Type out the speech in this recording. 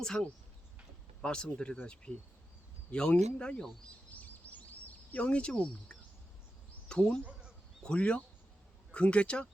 항상 말씀드리다시피 영입니다. 영. 영이지 뭡니까? 돈, 권력, 금계자.